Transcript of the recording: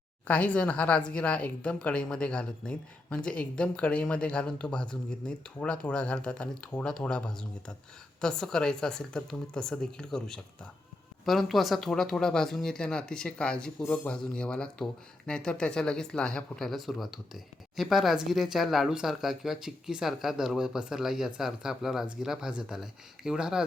काही जण हा राजगिरा एकदम कढईमध्ये घालत नाहीत, म्हणजे एकदम कढईमध्ये घालून तो भाजून घेत नाहीत, थोडा थोडा घालतात आणि थोडा थोडा भाजून घेतात. तसं करायचं असेल तर तुम्ही तसं देखील करू शकता. परंतु असा थोडा थोडा भाजून घेतल्यानं अतिशय काळजीपूर्वक भाजून घ्यावा लागतो, नाहीतर त्याच्या लगेच लाह्या फुटायला सुरुवात होते. हे पहा, राजगिऱ्याच्या लाडूसारखा किंवा चिक्कीसारखा दरवळ पसरला, याचा अर्थ आपला राजगिरा भाजत आलाय. एवढा.